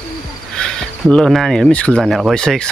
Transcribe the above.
ल नानीहरू पनि स्कुल जाने भइसकेको छ।